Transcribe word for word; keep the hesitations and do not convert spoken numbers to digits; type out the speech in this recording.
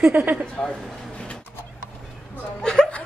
Retarded.